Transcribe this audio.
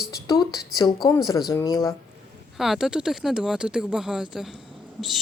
Тут цілком зрозуміла. А, та тут їх не два, тут їх багато.